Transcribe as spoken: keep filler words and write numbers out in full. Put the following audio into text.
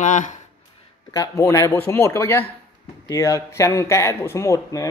Bộ này là bộ số một các bác nhé. Thì xen kẽ bộ số một.